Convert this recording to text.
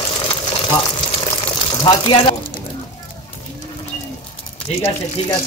হ্যাঁ, কি আর ঠিক আছে, ঠিক আছে।